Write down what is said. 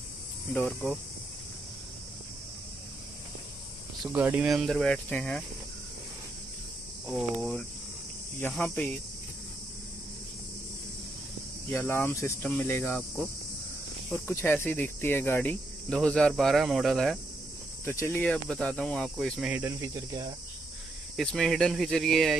Door को। सो गाड़ी में अंदर बैठते हैं और यहाँ पे ये अलार्म सिस्टम मिलेगा आपको। और कुछ ऐसी दिखती है गाड़ी, 2012 मॉडल है। तो चलिए अब बताता हूँ आपको इसमें हिडन फीचर क्या है। इसमें हिडन फीचर ये है।